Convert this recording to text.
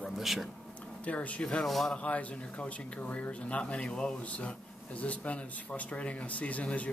Run this year. Darris, you've had a lot of highs in your coaching careers and not many lows. Has this been as frustrating a season as you